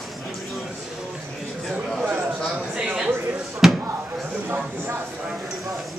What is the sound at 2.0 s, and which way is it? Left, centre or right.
Speech, right.